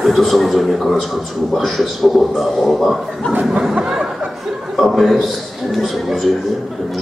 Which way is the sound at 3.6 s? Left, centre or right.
Centre.